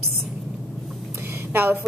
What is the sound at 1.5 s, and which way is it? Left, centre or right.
Speech, right.